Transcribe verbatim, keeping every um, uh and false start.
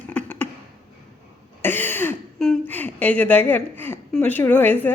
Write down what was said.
এই যে দেখেন শুরু হয়েছে।